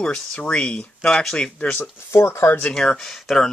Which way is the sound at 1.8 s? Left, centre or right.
Left.